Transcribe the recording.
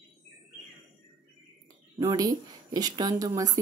ನೋಡಿ, ಎಷ್ಟೊಂದು ಮಸಿ.